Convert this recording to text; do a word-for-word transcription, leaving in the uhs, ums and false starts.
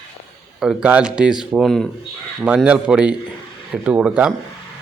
ഒരു കാൽ ടീസ്പൂൺ മഞ്ഞൾപ്പൊടി ഇട്ട് കൊടുക്കാം.